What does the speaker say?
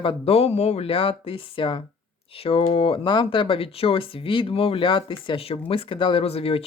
Домовлятися, що нам треба від чогось відмовлятися, щоб ми скидали розові очі.